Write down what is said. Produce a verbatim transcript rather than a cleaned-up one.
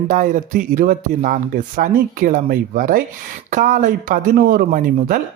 ரெண்டாயிரத்தி இருபத்தி நான்கு சனிக்கிழமை வரை காலை பதினோரு மணி முதல்.